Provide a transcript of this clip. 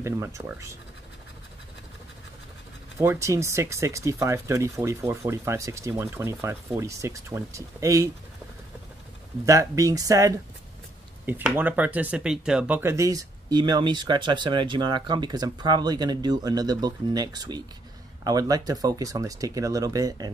Been much worse. 14, 6, 65, 30, 44, 45, 61, 25, 46, 28. That being said, if you want to participate to a book of these, email me, scratchlife7@gmail.com, because I'm probably going to do another book next week. I would like to focus on this ticket a little bit